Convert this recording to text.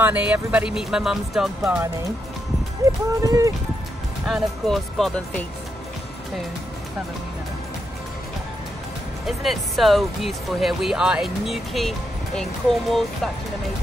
Barney, everybody meet my mum's dog, Barney. Hey, Barney. And of course, Bob and Feet, who some of you know. Isn't it so beautiful here? We are in Newquay in Cornwall, such an amazing